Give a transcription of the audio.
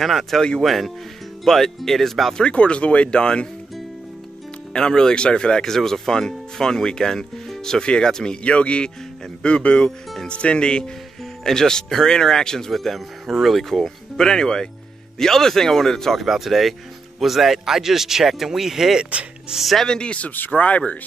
Cannot tell you when, but it is about 3/4 of the way done, and I'm really excited for that because it was a fun, fun weekend. Sophia got to meet Yogi and Boo Boo and Cindy, and just her interactions with them were really cool. But anyway, the other thing I wanted to talk about today was that I just checked and we hit 70 subscribers.